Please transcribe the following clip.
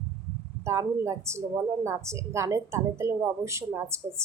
দারুণ লাগছিল বলো, নাচে গানের তালে তালে ওরা অবশ্য নাচ করছে।